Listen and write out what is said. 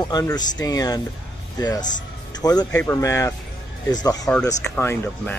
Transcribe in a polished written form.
Understand this. Toilet paper math is the hardest kind of math.